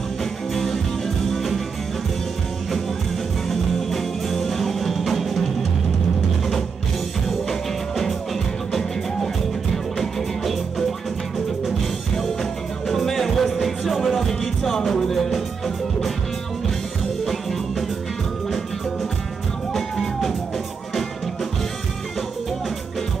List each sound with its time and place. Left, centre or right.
0.2 s music: centre
3.4 s music: centre
7.2 s music: centre
9.9 s music: centre
12.2 s music: centre
17.3 s music: centre
19.7 s music: centre